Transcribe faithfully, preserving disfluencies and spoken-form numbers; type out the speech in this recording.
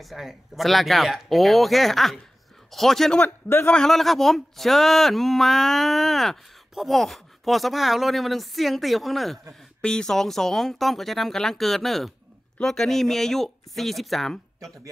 ใกล้ สลากาโอเคอ่ะ ขอเชิญอุ้มเดินเข้ามาหารถแล้วครับผม เชิญมา พ่อพอพอสภาพรถเนี่ยมันเสี่ยงเตี๋ยวพังเนอะปีสองสองต้อมก็จะทำกำลังเกิดเนอะ รถกันนี่มีอายุ สี่สิบสาม จดทะเบียน